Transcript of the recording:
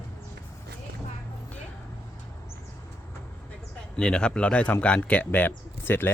นี่นะครับเราได้ทำการแกะแบบเสร็จแล้ว